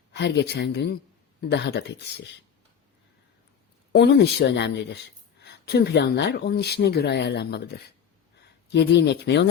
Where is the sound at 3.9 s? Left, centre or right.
Left.